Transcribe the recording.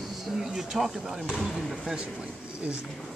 You talked about improving defensively. Is